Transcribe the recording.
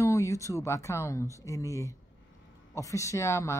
YouTube account nie, official.